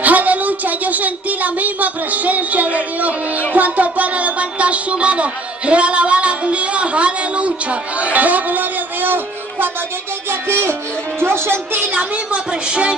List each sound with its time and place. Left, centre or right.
0.0 s a sound: right
3.5 s speech: right
10.5 s speech: right
11.9 s speech: right